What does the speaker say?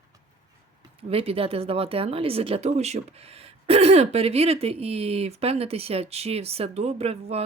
Ви підете здавати аналізи для того, щоб перевірити і впевнитися, чи все добре у вас.